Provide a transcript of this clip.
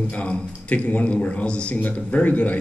Taking one of the warehouses seemed like a very good idea.